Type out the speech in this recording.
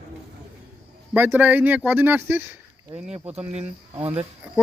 ভাই, তোরা এই নিয়ে কদিন আসছিস? এই নিয়ে প্রথম দিন আমাদের।